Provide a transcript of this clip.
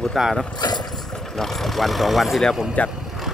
บูต้าเนาะ วันสองวันที่แล้วผมจัด